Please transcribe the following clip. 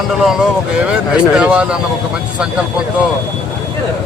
మండలంలో ఒక అవేర్నెస్ తేవాలన్న ఒక మంచి సంకల్పంతో.